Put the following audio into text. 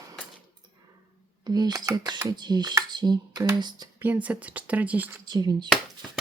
230, to jest 549.